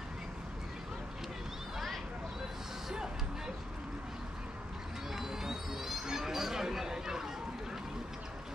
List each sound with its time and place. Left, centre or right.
2.9 s music: centre
5.1 s music: centre